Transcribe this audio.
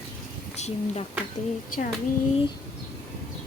Gym दाखवते, चावी.